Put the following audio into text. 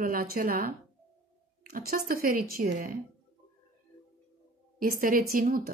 Acela, această fericire este reținută.